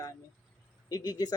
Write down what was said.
Igigisa.